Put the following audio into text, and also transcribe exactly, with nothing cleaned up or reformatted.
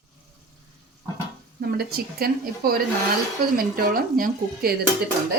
നമ്മുടെ ചിക്കൻ ഇപ്പോൾ ഒരു നാൽപ്പത് മിനിറ്റോളം ഞാൻ കുക്ക് ചെയ്തെടുത്തിട്ടുണ്ട്.